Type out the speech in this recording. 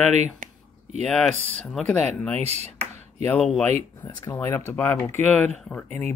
Ready? Yes. And look at that nice yellow light. That's going to light up the Bible good, or any